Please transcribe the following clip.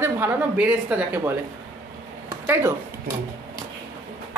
বানানো বেরেস্তা যাকে বলে, তাই তো?